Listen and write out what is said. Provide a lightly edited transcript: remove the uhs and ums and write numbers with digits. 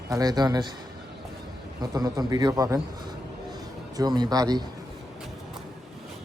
তাহলে এই ধরনের নতুন নতুন ভিডিও পাবেন, জমি বাড়ি।